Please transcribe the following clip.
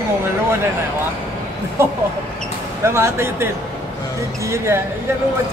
งงเลยลูกมันจากไหนวะ แล้วมาตีติด ที่กรีดไงไอ้เหี้ยลูกมัน